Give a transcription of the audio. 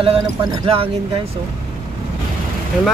Talaga ng panalangin guys, oh.